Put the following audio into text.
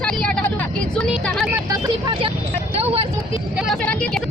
की जुनी 10 तसी.